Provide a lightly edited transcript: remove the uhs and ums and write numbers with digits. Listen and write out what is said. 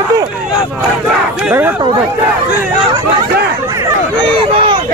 Divert ꯇꯧꯗꯣ.